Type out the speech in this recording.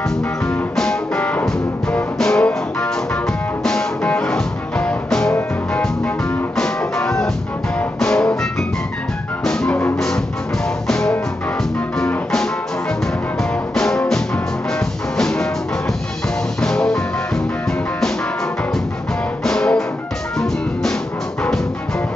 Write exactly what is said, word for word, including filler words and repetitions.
(no speech)